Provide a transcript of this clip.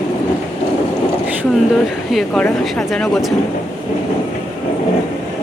সুন্দর ইয়ে করা, সাজানো গোছানো।